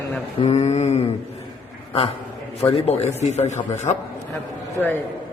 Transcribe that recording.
ครับ อ่ะไฟต์นี้บอก FC แฟนคลับหน่อยครับ ครับช่วย